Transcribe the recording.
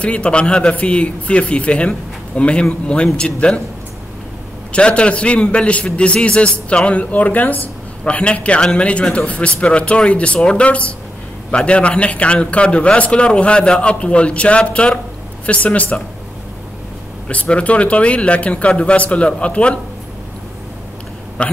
3، طبعا هذا في كثير في فهم ومهم مهم جدا. Chapter 3 بنبلش في ال diseases تاعون ال organs، راح نحكي عن ال management of respiratory disorders، بعدين راح نحكي عن ال cardiovascular، وهذا أطول chapter في ال semester. Respiratory طويل لكن cardiovascular أطول. راح.